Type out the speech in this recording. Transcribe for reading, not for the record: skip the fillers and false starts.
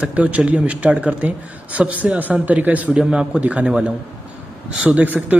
सकते हो। चलिए हम स्टार्ट करते हैं। सबसे आसान तरीका इस वीडियो में आपको दिखाने वाला हूँ। सो देख सकते हो।